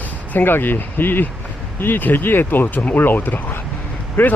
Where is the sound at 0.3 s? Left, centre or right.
Left.